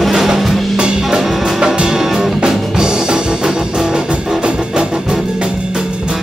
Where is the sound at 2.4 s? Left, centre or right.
Centre.